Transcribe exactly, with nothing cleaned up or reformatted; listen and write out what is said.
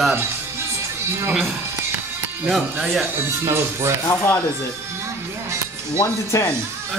No. No, not yet. I can smell his breath. How hot is it? Not yet. One to ten.